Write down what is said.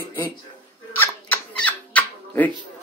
Ey. Ey.